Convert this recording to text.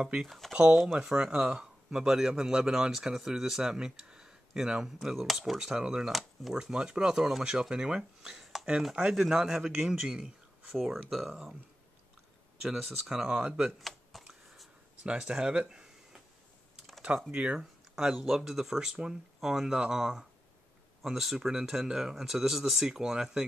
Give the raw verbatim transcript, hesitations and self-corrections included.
Paul, my friend, uh, my buddy up in Lebanon, just kind of threw this at me. You know, a little sports title. They're not worth much, but I'll throw it on my shelf anyway. And I did not have a Game Genie for the um, Genesis. Kind of odd, but it's nice to have it. Top Gear. I loved the first one on the uh, on the Super Nintendo, and so this is the sequel, and I think.